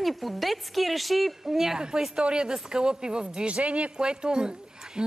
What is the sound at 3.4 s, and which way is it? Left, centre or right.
Speech, right.